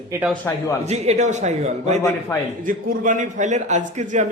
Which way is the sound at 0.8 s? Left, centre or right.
Right.